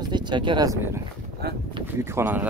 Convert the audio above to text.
Necha aka razmeri? Ha? Yukxonani.